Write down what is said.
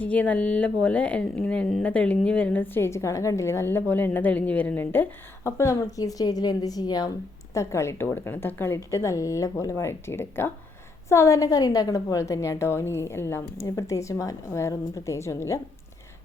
നല്ല പോലെ ഇങ്ങനെ എണ്ണ തെളിഞ്ഞ് വരുന്ന സ്റ്റേജ് കാണാൻ കണ്ടില്ലേ, നല്ല പോലെ എണ്ണ തെളിഞ്ഞ് വരുന്നുണ്ട്. അപ്പോൾ നമുക്ക് ഈ സ്റ്റേജിൽ എന്ത് ചെയ്യാം, തക്കാളി ഇട്ട് കൊടുക്കണം. തക്കാളി ഇട്ടിട്ട് നല്ല പോലെ വഴറ്റിയെടുക്കുക. സാധാരണ കറി ഉണ്ടാക്കുന്ന പോലെ തന്നെയാണ് കേട്ടോ. ഇനി എല്ലാം ഇനി പ്രത്യേകിച്ച് വേറൊന്നും പ്രത്യേകിച്ചൊന്നുമില്ല.